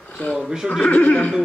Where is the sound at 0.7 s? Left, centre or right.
Left.